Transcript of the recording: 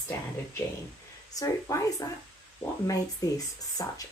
Standard jean. So why is that? What makes this such